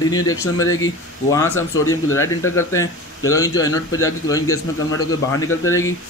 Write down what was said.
Reaction में रहेगी। वहाँ से हम sodium chloride inter करते हैं, क्लोरीन जो एनोड पर जाकर क्लोरीन गैस में कन्वर्ट होकर बाहर निकलते रहेगी।